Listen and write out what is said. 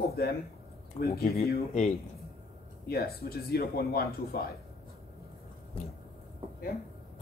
Of them will give you 8. Yes, which is 0.125. Yeah. Yeah.